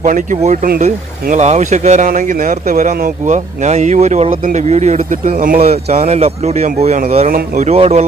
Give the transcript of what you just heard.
പണിക്ക് പോയിട്ടുണ്ട്. നിങ്ങൾ ആവശ്യക്കാരാണെങ്കിൽ നേരത്തെ വരാൻ നോക്കുക. ഞാൻ ഈ ഒരു വള്ളത്തിന്റെ വീഡിയോ എടുത്തിട്ട് നമ്മൾ ചാനലിൽ അപ്ലോഡ് ചെയ്യാൻ പോവുകയാണ്. കാരണം ഒരുപാട് വള്ളം.